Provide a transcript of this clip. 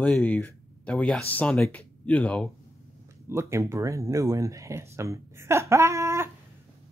Believe that we got Sonic, you know, looking brand new and handsome.